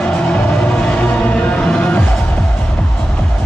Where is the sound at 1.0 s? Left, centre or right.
Left.